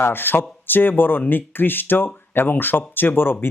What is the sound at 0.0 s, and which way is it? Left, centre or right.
Speech, left.